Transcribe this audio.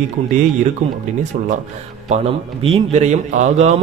கொண்டே இருக்கும் அப்படின்னு சொல்லலாம். பணம் வீண் விரயம் ஆகாம.